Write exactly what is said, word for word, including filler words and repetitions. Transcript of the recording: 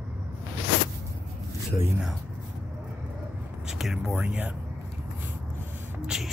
So, you know, it's getting boring yet. Jeez.